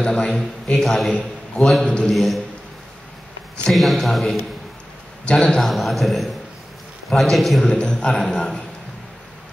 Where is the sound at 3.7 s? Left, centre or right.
Centre.